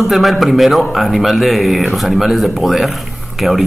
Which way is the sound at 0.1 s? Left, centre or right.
Centre.